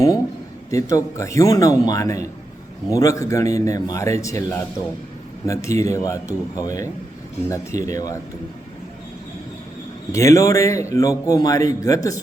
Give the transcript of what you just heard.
તે તો કહ્યું ન માને, મૂરખ ગણીને મારે છે લાતો, નથી રહેવાતું હવે નથી રહેવાતું. ઘેલો રે લોકો મારી ગત.